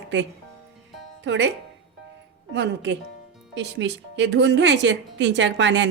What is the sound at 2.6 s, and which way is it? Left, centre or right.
A woman's voice, right.